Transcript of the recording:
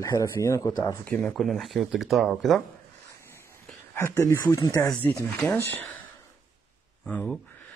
الحرفيين، كنت تعرفوا كيما كنا نحكيو التقطاع وكذا، حتى les fuites نتاع الزيت ما كانش. هاهو.